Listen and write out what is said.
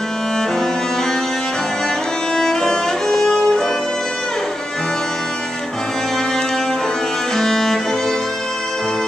(no speech)